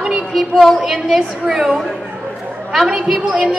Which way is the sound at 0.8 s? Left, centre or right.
Centre.